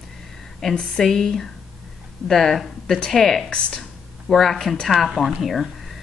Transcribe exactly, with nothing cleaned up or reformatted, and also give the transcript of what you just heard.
And see the, the text where I can type on here.